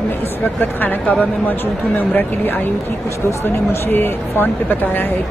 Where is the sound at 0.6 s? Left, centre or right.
Left.